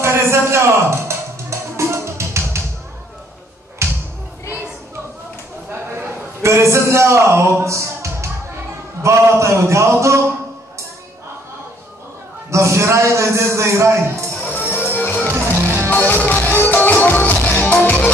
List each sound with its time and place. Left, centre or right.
0.0 s a sound: right
1.8 s music: right
3.8 s basketball bounce: right
5.7 s a sound: right
9.0 s a man's voice: right
12.4 s a man's voice: right
15.0 s music: left
15.3 s music: right
15.9 s music: left